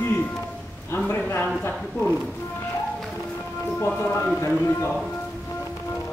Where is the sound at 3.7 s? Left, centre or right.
Left.